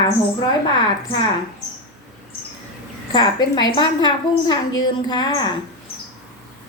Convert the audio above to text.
600 บาทค่ะ ค่ะ เป็นไหมบ้านทางพุ่งทางยืนค่ะ